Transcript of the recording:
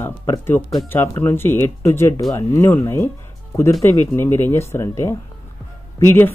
ప్రతి ఒక్క చాప్టర్ నుంచి A to Z అన్నీ ఉన్నాయి. కుదిరితే వీటిని మీరు ఏం చేస్తారంటే PDF.